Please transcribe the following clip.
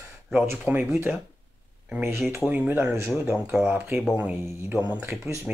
Lors du premier but, hein. Mais j'ai trouvé mieux dans le jeu. Donc après, bon, il doit montrer plus. Mais